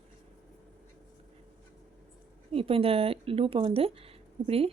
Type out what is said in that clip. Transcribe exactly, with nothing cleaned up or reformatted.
இப்போ இந்த லூப்பை வந்து இப்படி.